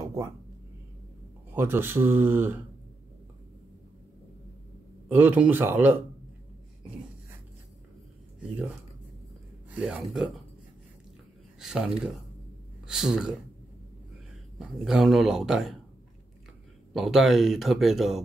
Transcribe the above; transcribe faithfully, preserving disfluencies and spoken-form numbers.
罐，或者是儿童撒乐，一个、两个、三个、四个。你看那脑袋，脑袋特别的。